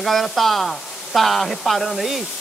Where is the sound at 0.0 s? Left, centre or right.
Centre.